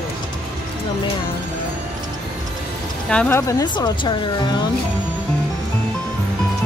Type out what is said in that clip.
Oh man. I'm hoping this will turn around.